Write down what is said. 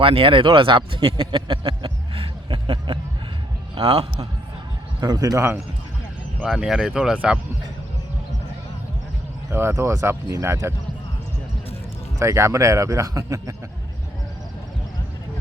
หว่านแหได้โทรศัพท์ เอา พี่น้อง หว่านแหได้โทรศัพท์ แต่ว่าโทรศัพท์นี่น่าจะ ใช้การบ่ได้แล้วพี่น้อง